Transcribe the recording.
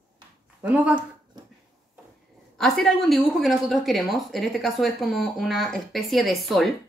Podemos hacer algún dibujo que nosotros queremos. En este caso es como una especie de sol.